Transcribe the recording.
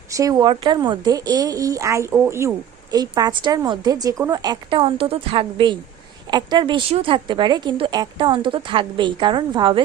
সেই ওয়ার্ডটার মধ্যে AEIOU এই পাঁচটার মধ্যে যে কোনো একটা অন্তত থাকবেই। একটার বেশিও থাকতে পারে, কিন্তু একটা অন্তত থাকবেই, কারণ ভাওয়েল।